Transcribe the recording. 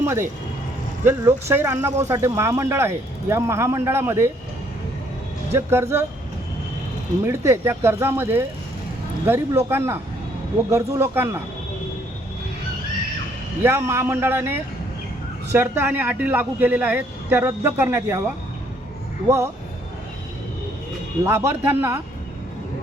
मध्ये जे लोकशाहीर अण्णाभाऊ साठे महामंडळ आहे, या महामंडळामध्ये जे कर्ज मिळते त्या कर्जामध्ये गरीब लोकांना व गरजू लोकांना या महामंडळाने शर्त आणि अटी लागू केलेल्या आहेत, त्या रद्द करण्यात यावा व लाभार्थ्यांना.